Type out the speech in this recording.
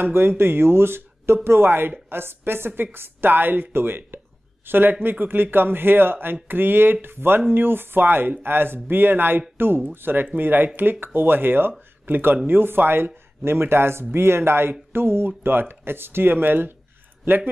I'm going to use to provide a specific style to it. So let me quickly come here and create one new file as bni2. So let me right click over here, click on new file, name it as bni2.html. Let me